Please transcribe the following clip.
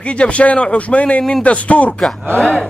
Jabsheen oo xushmaynaynin dastuurka.